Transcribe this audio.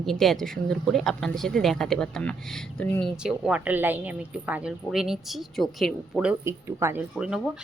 কিন্তু এত সুন্দর করে আপনাদের সাথে দেখাতে পারতাম না। তো নিচে ওয়াটার লাইনে আমি একটু কাজল পরে নিচ্ছি, চোখের উপরেও একটু কাজল পরে নেবো।